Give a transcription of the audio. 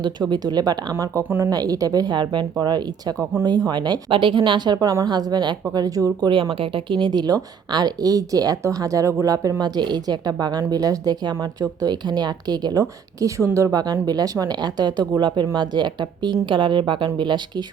ছবি তুলে, বাট আমার কখনো না এই টাইপের হেয়ার ব্যান্ড পরার ইচ্ছা কখনোই হয় নাই। বাট এখানে আসার পর আমার হাজব্যান্ড এক প্রকার জোর করে আমাকে একটা কিনে দিল। আর এই যে এত হাজারো গোলাপের মাঝে এই যে একটা বাগান বিলাস দেখে আমার চোখ তো এখানে আটকে গেল। কি সুন্দর বাগান বিলাস, মানে এত এত গোলাপের মাঝে একটা পিঙ্ক কালারের বাগান বিলাস, কি।